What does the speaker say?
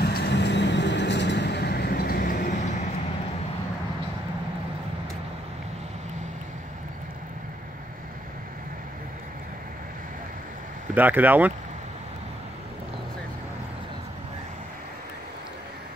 The back of that one?